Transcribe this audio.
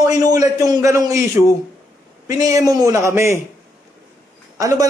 Inulat yung ganong issue, piniem mo muna kami. Ano ba?